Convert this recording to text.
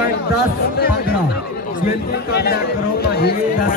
10-15۔ جلدی کم بیک کرو بھاجی۔